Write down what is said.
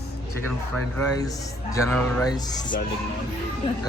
Chicken fried rice, general rice. Garlic.